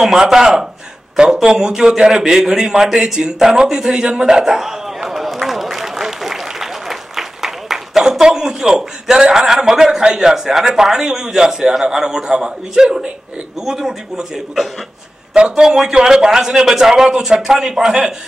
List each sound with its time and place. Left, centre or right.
0.0 s a man's voice: centre
3.7 s a sound: centre
8.0 s a man's voice: centre
15.3 s a man's voice: centre